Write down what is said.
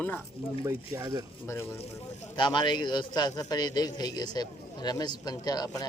ના. મુંબઈથી આગળ. બરોબર. તમારે એક દોસ્ત હશે પણ એ દેવ થઈ ગયો સાહેબ, રમેશ પંચાલ આપણે.